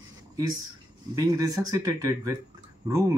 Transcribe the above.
Is being resuscitated with room